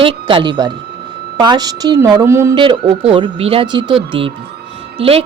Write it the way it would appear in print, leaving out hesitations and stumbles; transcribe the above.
Lake কালীবাড়ি, পাঁচটি নরমুণ্ডের ওপর বিরাজিত দেবী। Lake.